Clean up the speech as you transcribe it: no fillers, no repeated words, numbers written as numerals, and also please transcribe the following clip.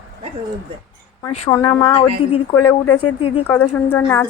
আমার সোনা মা ও দিদির কোলে উঠেছে, দিদি কত সুন্দর নাচ।